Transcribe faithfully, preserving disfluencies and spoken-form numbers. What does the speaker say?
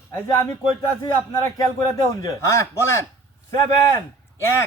এই যে আমি কইতাছি, আপনারা খেয়াল করে দেখুন যে। হ্যাঁ, বলেন। সেভেন। এক।